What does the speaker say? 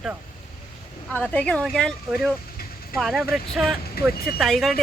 കേട്ടോ. അകത്തേക്ക് നോക്കിയാൽ ഒരു ഫലവൃക്ഷ കൊച്ചു തൈകളുടെ.